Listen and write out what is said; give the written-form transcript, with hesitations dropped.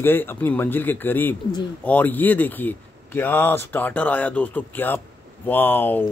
गए अपनी मंजिल के करीब। और ये देखिए क्या स्टार्टर आया दोस्तों, क्या वाओ।